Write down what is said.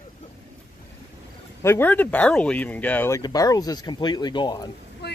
Like, where'd the barrel even go? Like, the barrel's just completely gone.